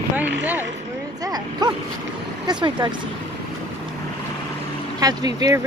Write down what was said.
Find out where it's at. Come on. This way, Dugsy. Have to be very,